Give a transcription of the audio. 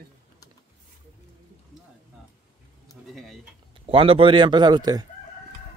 No, está bien ahí. ¿Cuándo podría empezar usted?